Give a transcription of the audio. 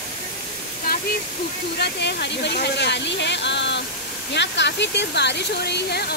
काफ़ी खूबसूरत है, हरी भरी हरियाली है। यहाँ काफ़ी तेज़ बारिश हो रही है।